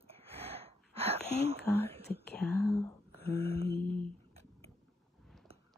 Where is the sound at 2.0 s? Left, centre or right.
Left.